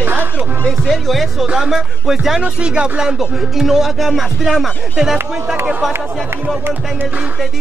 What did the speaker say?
Teatro, ¿en serio eso, dama? Pues ya no siga hablando y no haga más drama. ¿Te das cuenta qué pasa si aquí no aguanta en el ring? Te